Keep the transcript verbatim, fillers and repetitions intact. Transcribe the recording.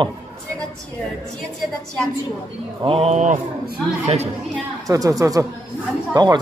这个姐姐姐的家族。哦，行行，走走走走，等会儿。